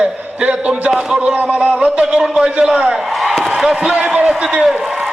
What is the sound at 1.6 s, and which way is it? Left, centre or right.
Speech, right.